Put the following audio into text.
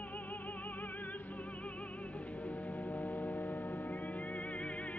(no speech)